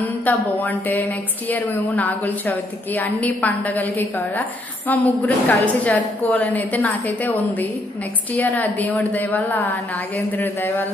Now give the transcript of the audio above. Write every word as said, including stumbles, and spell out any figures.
అంతా బాగుంటే next year మేము నాగుల చవితికి అన్ని పండగలకి కూడా మా ముగ్గురు కలిసి జరుపుకోవాలని అయితే నాకైతే ఉంది. నెక్స్ట్ ఇయర్ ఆ దేవుడి దయ వల్ల, ఆ నాగేంద్రుడి దయ వల్ల.